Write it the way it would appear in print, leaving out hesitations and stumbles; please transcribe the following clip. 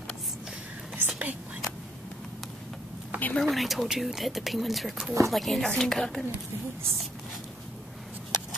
There's a penguin. Remember when I told you that the penguins were cool, like Antarctica? Up in their face.